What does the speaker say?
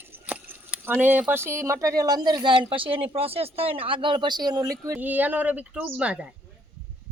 અને પછી મટીરિયલ અંદર જાય ને પછી એની પ્રોસેસ થાય ને આગળ પછી એનું લિક્વિડ એ એનએરોબિક ટ્યુબમાં જાય.